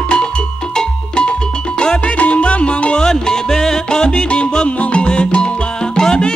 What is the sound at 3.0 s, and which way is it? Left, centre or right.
Music, centre.